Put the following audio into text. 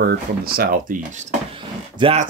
Bird from the Southeast. That's